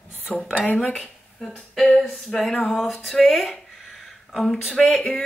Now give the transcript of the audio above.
Zo pijnlijk. Het is bijna 1:30. Om 2 uur.